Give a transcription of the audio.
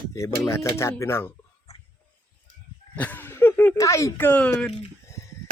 เดี๋ยวเบิ่งหน้าชัดๆพี่น้อง ใกล้เกิน